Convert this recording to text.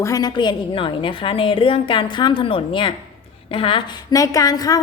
ให้นักเรียนอีกหน่อยนะคะ ในเรื่องการข้ามถนนเนี่ย นะคะ ในการข้าม